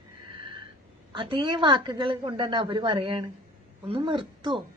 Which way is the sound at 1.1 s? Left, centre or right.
Centre.